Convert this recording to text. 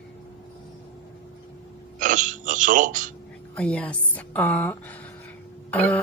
Yes, that's a lot. Oh, yes.